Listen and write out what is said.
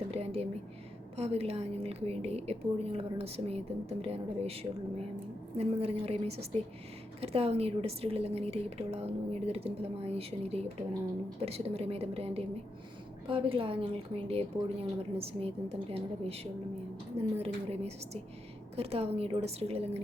തമ്പുരാന്റെ അമ്മേ, പാപികളായ ഞങ്ങൾക്ക് വേണ്ടി എപ്പോഴും ഞങ്ങൾ മരണസമയത്തും തമ്പുരാനോട് അപേക്ഷിച്ചുകൊള്ളണമേ. ആമേൻ. നന്മ നിറഞ്ഞ മറിയമേ സ്വസ്തി, കർത്താവ് അങ്ങയുടെ സ്ത്രീകളിൽ അങ്ങ് അനുഗ്രഹിക്കപ്പെട്ടവളാകുന്നു. അങ്ങയുടെ ഉദരത്തിൻ ഫലമായി ഈശോ അനുഗ്രഹിക്കപ്പെട്ടവനാകുന്നു. പരിശുദ്ധ മറിയമേ തമ്പുരാന്റെ അമ്മേ, പാപികളായ ഞങ്ങൾക്ക് വേണ്ടി എപ്പോഴും ഞങ്ങൾ മരണസമയത്തും തമ്പുരാനോട് അപേക്ഷിച്ചുകൊള്ളണമേ. ആമേൻ. നന്മ നിറഞ്ഞ മറിയമേ സ്വസ്തി, കർത്താവ് അങ്ങയുടെ സ്ത്രീകളിൽ അങ്ങ്